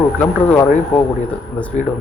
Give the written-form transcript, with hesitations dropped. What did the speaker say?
Kilometre வரையும் போகக்கூடியது இந்த ஸ்பீடு வந்து.